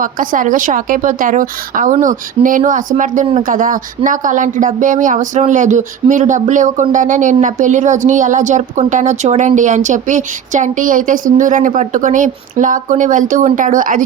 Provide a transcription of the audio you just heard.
ఒక్కసారిగా షాక్ అయిపోతారు. అవును, నేను అసమర్థులను కదా, నాకు అలాంటి డబ్బు ఏమీ అవసరం లేదు. మీరు డబ్బులు ఇవ్వకుండానే నేను నా పెళ్లి రోజుని ఎలా జరుపుకుంటానో చూడండి అని చెప్పి చంటి అయితే సింధూరాన్ని పట్టుకొని లాక్కుని వెళ్తూ ఉంటాడు. అది.